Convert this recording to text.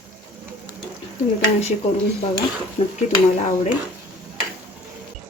तुम्ही पण अशी करून बघा, नक्की तुम्हाला आवडेल.